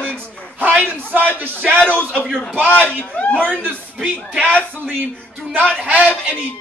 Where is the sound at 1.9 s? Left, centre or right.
Right.